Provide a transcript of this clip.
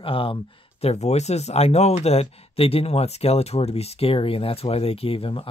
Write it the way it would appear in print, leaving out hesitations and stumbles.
their voices. I know that they didn't want Skeletor to be scary, and that's why they gave him